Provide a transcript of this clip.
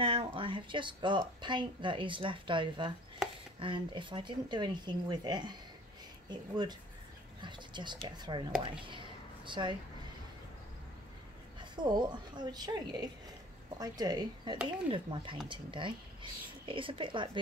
Now I have just got paint that is left over, and if I didn't do anything with it, it would have to just get thrown away. So I thought I would show you what I do at the end of my painting day. It is a bit like